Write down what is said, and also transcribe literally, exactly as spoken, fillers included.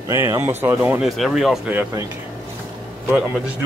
Man, I'm gonna start doing this every off day, I think. But I'm gonna just do